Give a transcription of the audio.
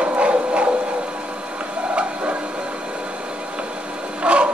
(no speech)